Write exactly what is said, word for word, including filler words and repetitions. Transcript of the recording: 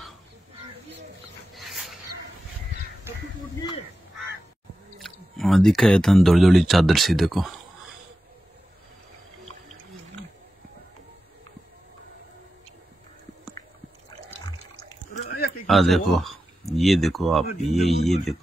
हाँ दिखे है तन धोली धोली चादर सी देखो। आ देखो, ये देखो आप, ये ये देखो।